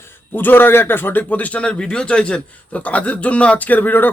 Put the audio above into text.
পুজোর আগে একটা সঠিক প্রতিষ্ঠানের ভিডিও চাইছেন, তো তাদের জন্য আজকের ভিডিওটা।